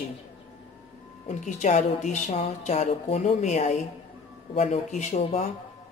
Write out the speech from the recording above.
उनकी चारों दिशा, चारों कोनों में आई वनों की शोभा।